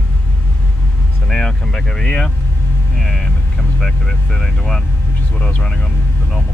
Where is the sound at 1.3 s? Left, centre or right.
Centre.